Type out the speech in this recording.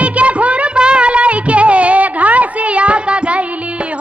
के घुरबा लैके घासिया का गैली।